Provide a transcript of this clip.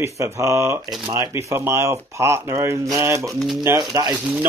Be for her, it might be for my partner own there, but no, that is